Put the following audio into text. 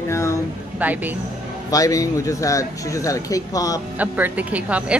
Now. Vibing. Vibing. She just had a cake pop. A birthday cake pop.